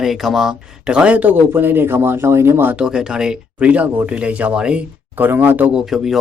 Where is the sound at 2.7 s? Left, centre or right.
Centre.